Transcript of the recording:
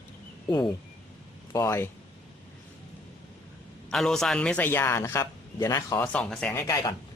อู่ ฟอย อโลซันเมสยานะครับ เดี๋ยวนะขอส่องกระแสใกล้ๆก่อน